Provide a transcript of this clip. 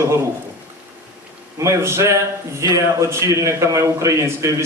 Руху. Ми вже є очільниками української.